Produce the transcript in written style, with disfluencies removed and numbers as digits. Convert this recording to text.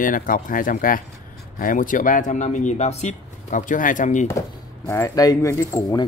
Đây là cọc 200k. Đấy, 1.350.000 bao ship, cọc trước 200.000. Đấy, đây nguyên cái củ này.